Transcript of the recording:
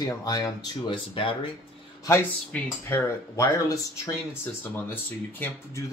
Lithium ion 2S battery. High-speed Parrot wireless training system on this, so you can't do